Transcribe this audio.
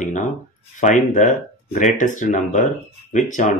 Find the greatest number which on